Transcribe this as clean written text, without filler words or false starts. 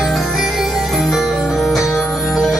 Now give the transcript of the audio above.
(no speech)